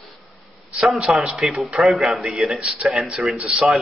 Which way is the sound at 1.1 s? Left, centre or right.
Centre.